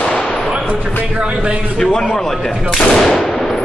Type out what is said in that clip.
Put your finger on the bang. Do one more like that.